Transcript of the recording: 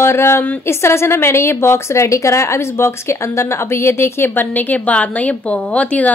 और इस तरह से ना मैंने ये बॉक्स रेडी करा है। अब इस बॉक्स के अंदर ना अब ये देखिए बनने के बाद ना ये बहुत ही ज़्यादा।